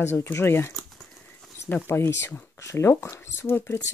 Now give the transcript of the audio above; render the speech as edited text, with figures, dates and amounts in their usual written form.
Уже я сюда повесила кошелек свой.